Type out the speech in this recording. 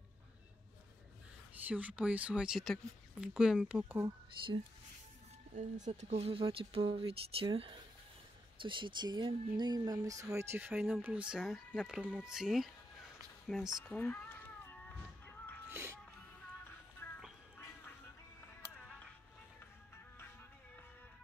Się już boję, słuchajcie, tak głęboko się zategowywać, bo widzicie, co się dzieje. No i mamy, słuchajcie, fajną bluzę na promocji męską.